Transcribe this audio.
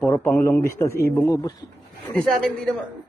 Puro pang long distance ibong ubos. Hindi sa akin, hindi naman.